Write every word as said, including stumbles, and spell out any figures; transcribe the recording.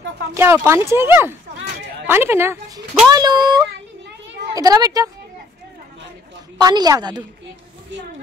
क्या हो, पानी चाहिए क्या? पानी पीना? गोलू इधर आओ बेटा, पानी ले आओ दादू।